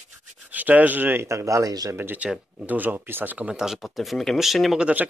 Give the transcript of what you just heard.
szczerzy i tak dalej, że będziecie dużo pisać komentarzy pod tym filmikiem. Już się nie mogę doczekać.